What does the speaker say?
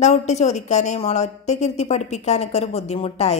Doubt ചോദിക്കാനേ മോളെ ഒറ്റയ്ക്കിരുത്തി പഠിപ്പിക്കാനൊക്കെ ഒരു ബുദ്ധിമുട്ടായി.